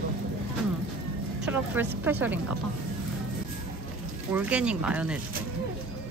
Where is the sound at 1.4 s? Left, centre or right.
Centre.